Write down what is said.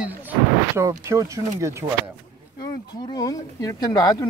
비워주는 게 좋아요. 이런 둘은 이렇게 놔두는.